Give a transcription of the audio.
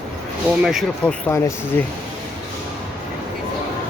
O meşhur postanesi.